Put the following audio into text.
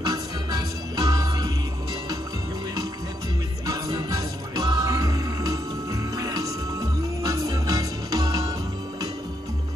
Easy, you impetuous young boy.